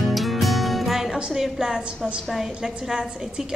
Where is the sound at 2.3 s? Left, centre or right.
Centre.